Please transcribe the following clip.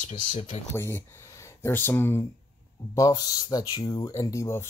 Specifically, there's some buffs that you and debuffs.